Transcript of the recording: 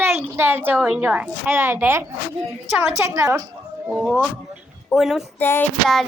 Giderce oynuyor herhalde. Tamam, tekrar. Oo. Oyunum tekrar.